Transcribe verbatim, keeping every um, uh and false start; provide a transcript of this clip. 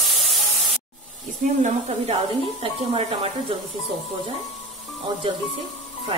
इसमें हम नमक अभी डाल देंगे ताकि हमारा टमाटर जल्दी से सॉफ्ट हो जाए और जल्दी से फ्राई।